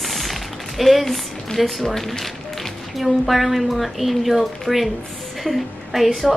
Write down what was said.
Is this one. Yung parang may mga angel prints. Okay, so